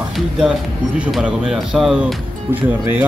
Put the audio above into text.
Fajitas, cuchillo para comer asado, cuchillo de regalo.